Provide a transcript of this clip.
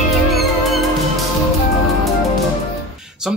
Some